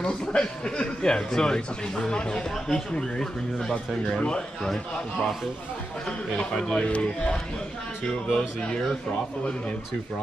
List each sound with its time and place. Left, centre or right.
0.0 s speech: left
3.7 s speech: left
6.0 s speech: centre
6.7 s speech: left